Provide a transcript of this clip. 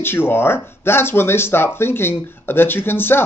You are, that's when they stop thinking that you can sell.